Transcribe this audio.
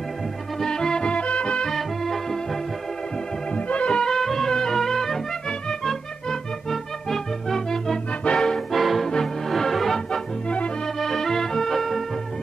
(no speech)